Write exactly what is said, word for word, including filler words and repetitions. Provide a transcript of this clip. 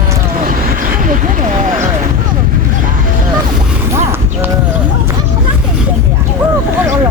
근데 전에 나. 화장대 있잖아요. 그걸 올라.